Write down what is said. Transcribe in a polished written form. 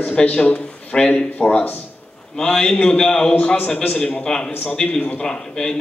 Special friend for us. ما انه ده هو خاصة بس للمطران، صديق للمطران.